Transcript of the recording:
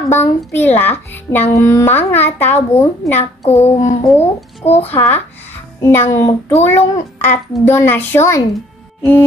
Mahabang pila ng mga tao na kumukuha ng tulong at donasyon.